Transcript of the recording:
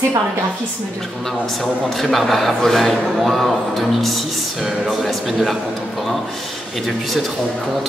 Par le graphisme de... On s'est rencontrés, Barbara Bolla et moi, en 2006, lors de la Semaine de l'Art Contemporain. Et depuis cette rencontre,